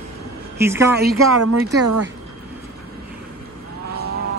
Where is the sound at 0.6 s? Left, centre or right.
Centre.